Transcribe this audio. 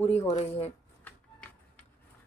पूरी हो रही है।